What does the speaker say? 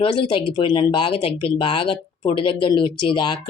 రోజులు తగ్గిపోయిందండి, బాగా తగ్గిపోయింది. బాగా పొడి దగ్గండి వచ్చేది.